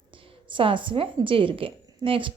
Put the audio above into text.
ಸಾಸಿವೆ, ಜೀರಿಗೆ. ನೆಕ್ಸ್ಟ್.